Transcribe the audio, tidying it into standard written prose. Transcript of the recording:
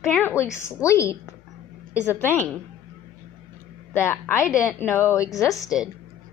Apparently sleep is a thing that I didn't know existed.